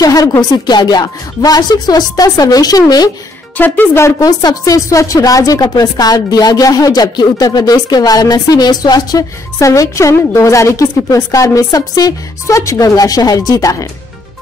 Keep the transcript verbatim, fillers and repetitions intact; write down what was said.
शहर घोषित किया गया। वार्षिक स्वच्छता सर्वेक्षण में छत्तीसगढ़ को सबसे स्वच्छ राज्य का पुरस्कार दिया गया है, जबकि उत्तर प्रदेश के वाराणसी ने स्वच्छ सर्वेक्षण दो हज़ार इक्कीस के पुरस्कार में सबसे स्वच्छ गंगा शहर जीता है।